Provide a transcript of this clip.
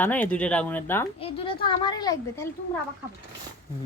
জানো এই দুটো ড্রাগনের দাম? এই দুটো তো আমারই লাগবে, তাহলে তোমরা আবার খাবো।